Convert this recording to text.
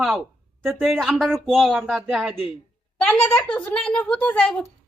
পাও তে আমরা কও, আমরা দেখাই দেই। তাহলে দেখতো না, না ভূতে যাইব।